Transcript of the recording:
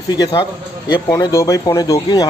इसी के साथ ये 1.75 बाई 1.75 की यहाँ।